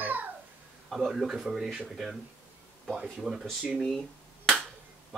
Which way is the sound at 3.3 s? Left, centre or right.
Centre.